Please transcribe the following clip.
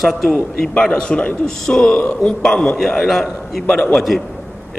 Satu ibadat sunat itu seumpama ia adalah ibadat wajib.